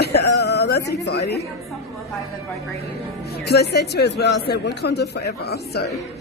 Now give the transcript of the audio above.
Oh, that's exciting. Because I said to her as well, I said, Wakanda forever, so.